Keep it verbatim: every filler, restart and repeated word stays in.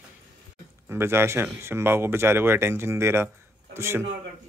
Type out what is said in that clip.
बेचारे सिम्बा को बेचारे को अटेंशन दे रहा तो सिम।